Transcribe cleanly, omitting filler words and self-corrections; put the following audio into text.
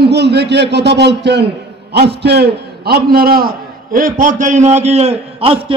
আঙ্গুল দেখিয়ে কথা বলছেন। আজকে আপনারা এই পর্যায়ে না গিয়ে আজকে।